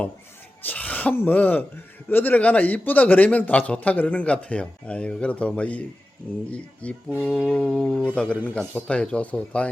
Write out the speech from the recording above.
참 뭐 어디를 가나 이쁘다 그러면 다 좋다 그러는 것 같아요. 아이고, 그래도 뭐 이쁘다 그러니까 좋다 해줘서.